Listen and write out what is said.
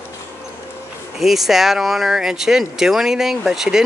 He sat on her and she didn't do anything, but she didn't.